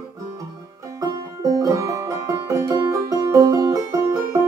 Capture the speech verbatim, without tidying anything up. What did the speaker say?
(no speech)